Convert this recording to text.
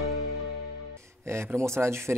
Para mostrar a diferença.